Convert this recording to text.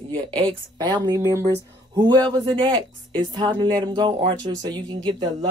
Your ex-family members, whoever's an ex, it's time to let them go, Archer, so you can get the